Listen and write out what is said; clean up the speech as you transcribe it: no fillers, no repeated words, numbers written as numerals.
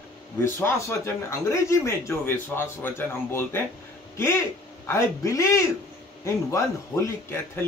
विश्वास वचन, अंग्रेजी में जो विश्वास वचन हम बोलते हैं कि I believe in one holy Catholic.